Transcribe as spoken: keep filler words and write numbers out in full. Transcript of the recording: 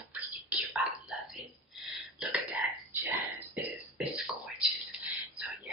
Freaking cute. I love it. Look at that. Yes, it is. It's gorgeous. So yeah.